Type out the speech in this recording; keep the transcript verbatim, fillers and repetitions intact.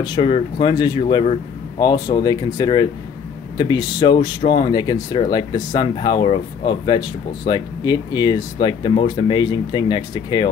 Sugar, cleanses your liver. Also, they consider it to be so strong, they consider it like the sun power of, of vegetables. Like, it is like the most amazing thing next to kale.